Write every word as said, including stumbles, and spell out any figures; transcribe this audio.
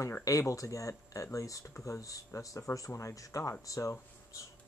You're able to get, at least, because that's the first one I just got, so.